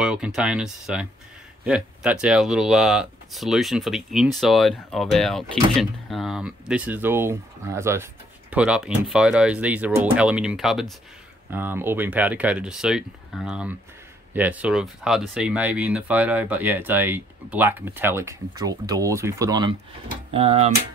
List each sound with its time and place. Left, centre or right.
0.0 s speech: centre; by 20.7 s right